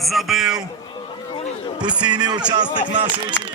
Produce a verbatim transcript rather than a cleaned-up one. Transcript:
Забив. Постійний учасник нашого чемпіонату.